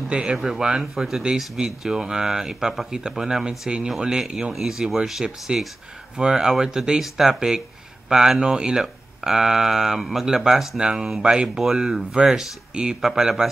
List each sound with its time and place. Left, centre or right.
0.1 s speech: centre